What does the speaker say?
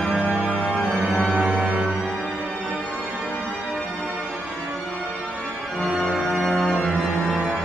(no speech)